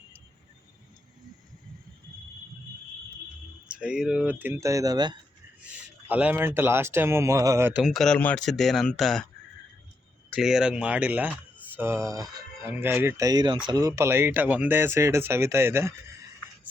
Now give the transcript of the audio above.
Tyre ತಿಂತಾ ಇದ್ದಾವೆ. Alignment last time ತುಮಕೂರಲ್ಲಿ ಮಾಡಿಸಿದ್ದೇನಂತ ಕ್ಲಿಯರಾಗಿ ಮಾಡಿಲ್ಲ. ಸೊ ಹಂಗಾಗಿ ಟೈರ್ ಒಂದು ಸ್ವಲ್ಪ ಲೈಟಾಗಿ ಒಂದೇ ಸೈಡ್ ಸವಿತಾ ಇದೆ.